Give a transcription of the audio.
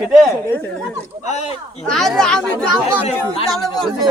আরে আমি জাল।